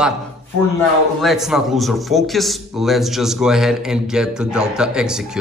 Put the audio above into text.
But for now, let's not lose our focus. Let's just go ahead and get the Delta Exeggcute.